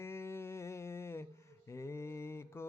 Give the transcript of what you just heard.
এই।